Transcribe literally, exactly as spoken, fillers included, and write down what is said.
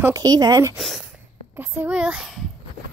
Okay then. Guess I will.